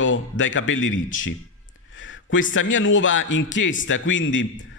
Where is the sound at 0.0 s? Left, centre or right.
Left.